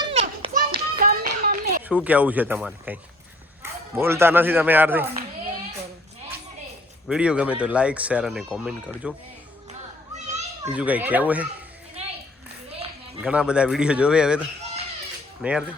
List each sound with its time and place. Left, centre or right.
0.0 s children playing: centre
0.9 s clapping: right
1.8 s speech: centre
7.1 s speech: centre
10.6 s speech: centre
13.2 s speech: centre